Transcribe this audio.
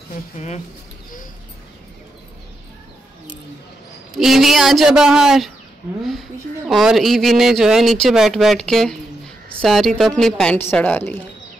EV आजा बाहर। और ईवी ने जो है नीचे बैठ बैठ के सारी तो अपनी पैंट सड़ा ली।